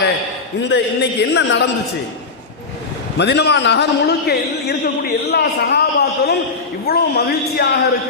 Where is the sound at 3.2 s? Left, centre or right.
Left.